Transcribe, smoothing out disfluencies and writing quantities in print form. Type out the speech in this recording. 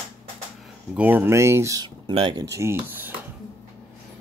Gourmet's mac and cheese.